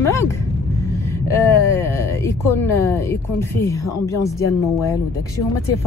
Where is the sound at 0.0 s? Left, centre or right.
Centre.